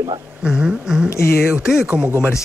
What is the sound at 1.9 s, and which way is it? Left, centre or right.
Speech, right.